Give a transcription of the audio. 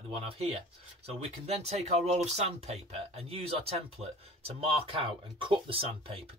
The one I've here. So we can then take our roll of sandpaper and use our template to mark out and cut the sandpaper.